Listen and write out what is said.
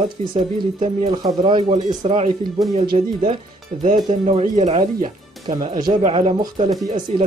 في سبيل التنمية الخضراء والإسراع في البنية الجديدة ذات النوعية العالية. كما أجاب على مختلف أسئلة.